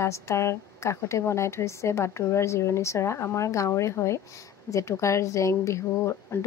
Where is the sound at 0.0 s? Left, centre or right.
Left.